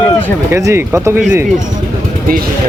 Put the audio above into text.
KG কত KG?